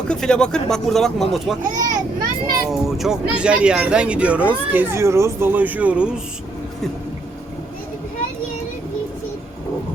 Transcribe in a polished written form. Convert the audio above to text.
Bakın file bakın. Bak burada bak mamut bak. Evet. Oo, çok güzel yerden gidiyoruz. Geziyoruz, dolaşıyoruz. Dedim her yere gitsin.